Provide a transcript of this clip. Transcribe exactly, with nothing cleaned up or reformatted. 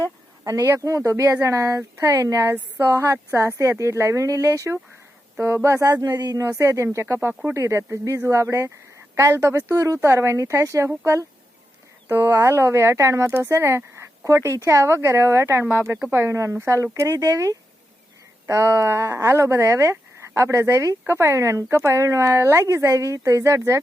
અને એક હું, તો બે જણા થઈને આ સો સાત સા છે એટલા વીણી લેશું. તો બસ આજનો દીનો છે તેમ કે કપા ખૂટી રહે, પછી બીજું આપણે કાલ તો પછી તુર ઉતારવાની થશે હુકલ. તો હાલો હવે અટાણમાં તો છે ને ખોટી થયા વગર હવે અટાણમાં આપણે કપા વીણવાનું ચાલુ કરી દેવી. તો હાલો બધા હવે આપણે જવી કપા વીણવાનું, કપા વીણવા લાગી જાવી તો એ ઝટ ઝટ.